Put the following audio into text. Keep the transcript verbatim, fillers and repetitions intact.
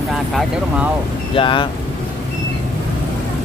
Là sợ tiểu đồng hồ. Dạ.